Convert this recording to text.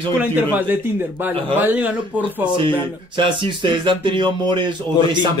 Con la interfaz de Tinder, vayan, vayan y véanlo, por favor. Sí. Véanlo. O sea, si ustedes han tenido amores o Por Tinder.